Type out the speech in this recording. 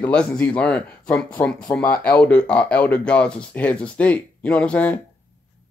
The lessons he learned from our elder gods, heads of state. You know what I'm saying?